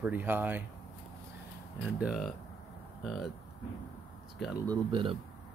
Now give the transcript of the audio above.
Pretty high, and it's got a little bit of